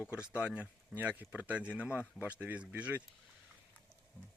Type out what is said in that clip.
Використання, ніяких претензій нема. Бачите, віск біжить.